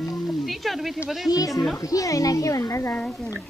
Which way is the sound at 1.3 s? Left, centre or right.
Left.